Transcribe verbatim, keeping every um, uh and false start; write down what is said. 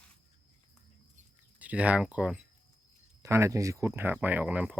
สิทางก่อน ทางแล้วจึงสิขุดหากไม้ออกนำพอ